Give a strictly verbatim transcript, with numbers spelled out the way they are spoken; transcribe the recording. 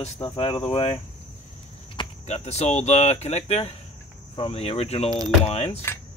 This stuff out of the way. Got this old uh, connector from the original lines.